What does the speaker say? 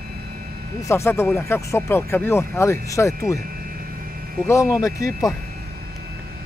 Nisam zadovoljan kako su oprali kamion, ali šta je tu je. Uglavnom, ekipa,